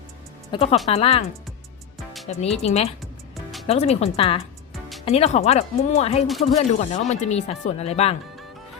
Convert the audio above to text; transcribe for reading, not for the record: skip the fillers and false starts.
แล้วก็ขอบตาล่าง แบบนี้จริงไหม แล้วก็จะมีขนตา อันนี้เราขอวาดแบบมั่วๆให้เพื่อนๆดูก่อนนะว่ามันจะมีสัดส่วนอะไรบ้าง